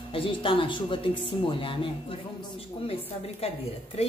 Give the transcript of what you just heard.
A gente tá na chuva, tem que se molhar, né? E vamos começar a brincadeira.